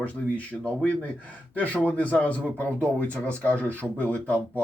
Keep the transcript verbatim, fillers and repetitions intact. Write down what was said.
Важливіші новини. Те, що вони зараз виправдовуються, розкажуть, що били там по.